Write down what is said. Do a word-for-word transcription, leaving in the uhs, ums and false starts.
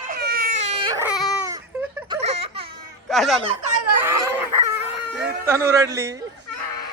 काय झालं? ती तनू रडली.